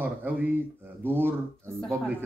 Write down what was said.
قوي دور ال public.